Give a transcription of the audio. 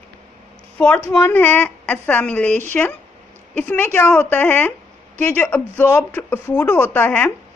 Fourth one है assimilation. इसमें क्या होता है कि जो अब्जॉर्ब्ड फूड होता है।